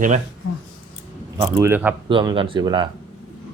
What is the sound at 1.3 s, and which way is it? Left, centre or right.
Speech, centre.